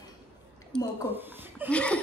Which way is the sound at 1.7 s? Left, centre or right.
Centre.